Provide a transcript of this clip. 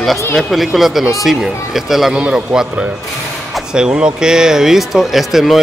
Las tres películas de los simios. Esta es la número 4 ya. Según lo que he visto, este no